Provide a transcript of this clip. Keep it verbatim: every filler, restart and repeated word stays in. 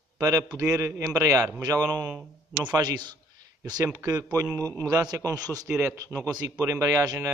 para poder embrear, mas ela não, não faz isso. Eu sempre que ponho mudança é como se fosse direto, não consigo pôr embreagem na,